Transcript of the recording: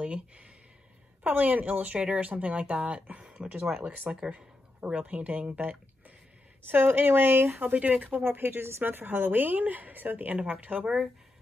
Probably an Illustrator or something like that, which is why it looks like a real painting. But so anyway, I'll be doing a couple more pages this month for Halloween. So at the end of October.